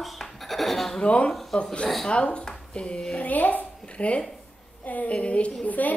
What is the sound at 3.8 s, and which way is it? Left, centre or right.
A woman's voice, left.